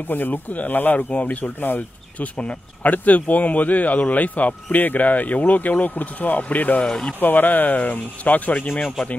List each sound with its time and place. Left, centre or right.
0.1 s speech: left
2.3 s speech: left
6.9 s speech: centre
7.2 s speech: left